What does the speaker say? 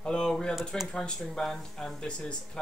Hello, we are the Twing Twang String Band, and this is